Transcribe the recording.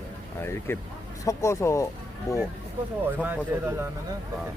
아, 이렇게 섞어서 뭐 섞어서 얼마씩 해달라 하면은. 아.